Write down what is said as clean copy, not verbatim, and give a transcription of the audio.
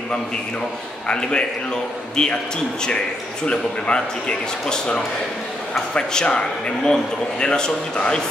Bambino a livello di attingere sulle problematiche che si possono affacciare nel mondo della sordità. Il